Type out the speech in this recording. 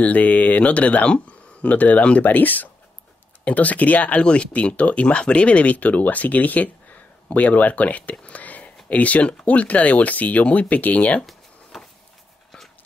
De Notre Dame, Notre Dame de París. Entonces quería algo distinto y más breve de Víctor Hugo, así que dije, voy a probar con este. Edición ultra de bolsillo, muy pequeña.